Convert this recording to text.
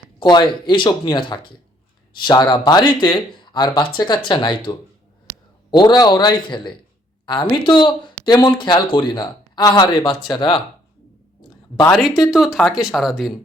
কয় এসব নিয়ে থাকে। সারা বাড়িতে আর বাচ্চা কাচ্চা নাই তো, ওরা ওরাই খেলে। আমি তো তেমন খেয়াল করি না। আহারে বাচ্চারা বাড়িতে তো থাকে সারাদিন।